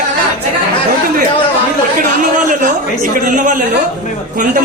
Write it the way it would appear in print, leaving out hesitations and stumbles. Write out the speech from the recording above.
ఇక్కడ ఉన్న వాళ్ళలో కొంత.